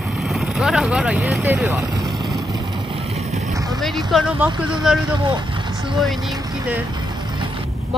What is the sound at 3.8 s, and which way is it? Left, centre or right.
Speech, centre.